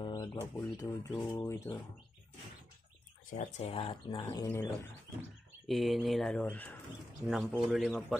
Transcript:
27 itu sehat-sehat. Nah ini lur, inilah lur, 65%